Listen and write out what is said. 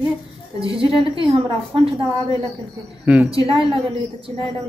तऽ झिझरेलकै हमरा, कंठ दबाबै लगलकै, चिल्लाए लगलियै तऽ चिल्लाए लगलियै।